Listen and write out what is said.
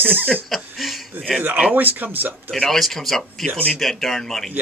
It always comes up, It always comes up. People need that darn money.